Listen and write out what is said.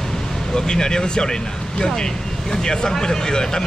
无紧啊，你阁少年啊，你一个送80几岁，等。